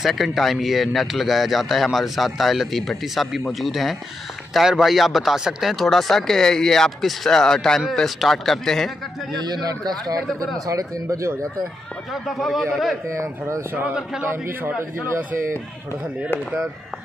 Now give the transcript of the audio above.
Second time ये net लगाया जाता है। हमारे साथ ताहिर लतीफ़ भट्टी साहब भी मौजूद हैं। ताहिर भाई, आप बता सकते हैं थोड़ा सा कि ये आप किस टाइम पे स्टार्ट करते हैं? ये नेट का स्टार्ट तकरीबन 3:30 बजे हो जाता है। लड़के आ जाते हैं, थोड़ा टाइम की शॉर्टेज की वजह से थोड़ा सा लेट हो जाता है।